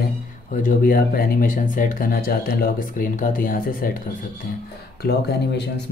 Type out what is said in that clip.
और जो भी आप एनिमेशन सेट करना चाहते हैं लॉक स्क्रीन का तो यहाँ से सेट कर सकते हैं। Clock animations.